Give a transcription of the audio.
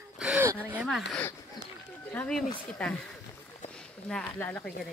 Parang Emma, sabi miss kita. Pag naaalala ko yung ganito.